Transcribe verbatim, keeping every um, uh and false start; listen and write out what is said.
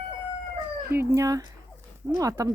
Півдня. Ну, а там.